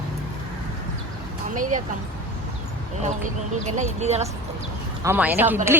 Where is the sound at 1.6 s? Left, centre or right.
Right.